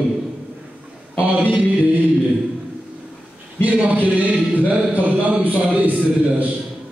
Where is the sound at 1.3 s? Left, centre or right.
Right.